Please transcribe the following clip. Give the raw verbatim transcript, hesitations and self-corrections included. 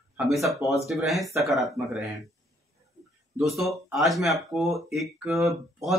हमेशा पॉजिटिव रहें, सकारात्मक रहें। दोस्तों, आज मैं आपको एक बहुत